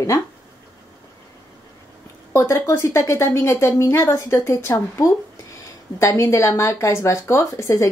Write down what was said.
Otra cosita que también he terminado ha sido este champú, también de la marca Schwarzkopf. Este es el